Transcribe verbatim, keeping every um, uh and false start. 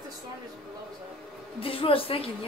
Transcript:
The storm just blows up. This is what I was thinking, yeah.